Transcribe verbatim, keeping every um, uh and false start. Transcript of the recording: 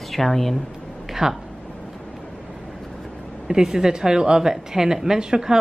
Australian cup. This is a total of ten menstrual cups.